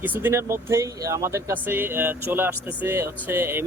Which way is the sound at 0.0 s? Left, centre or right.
Centre.